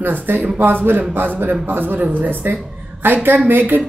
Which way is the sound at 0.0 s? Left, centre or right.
Right.